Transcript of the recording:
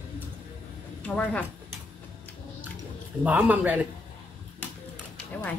Ngon quá hả? Mình bỏ mâm ra nè. Để ngoài.